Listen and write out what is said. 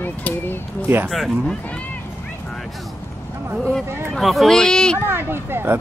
With Katie. Yeah. Okay. Mm-hmm. Nice. Come on, Come on, Foley. Come on, defense.